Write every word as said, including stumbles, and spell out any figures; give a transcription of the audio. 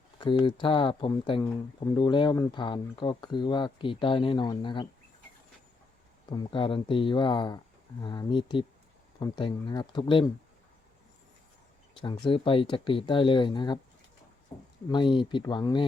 คือถ้าผมแต่งผมดูแล้วมันผ่านก็คือว่ากรีดได้แน่นอนนะครับ ผมการันตีว่า มีดที่ ผมแต่งนะครับ ทุกเล่ม สั่งซื้อไปจะกรีดได้เลยนะครับ ไม่ผิดหวังแน่